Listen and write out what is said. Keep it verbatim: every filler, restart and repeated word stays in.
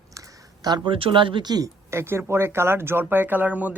তারপরে চলে আসবে কি একের পর এক কালার, জলপাই কালারের মধ্যে।